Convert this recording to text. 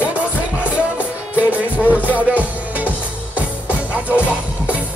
Wanna sing my song? Tell me first. Not over.